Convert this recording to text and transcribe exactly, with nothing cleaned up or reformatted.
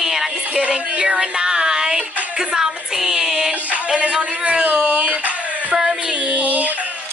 I'm just kidding. You're a nine, cause I'm a ten, and there's only room for me.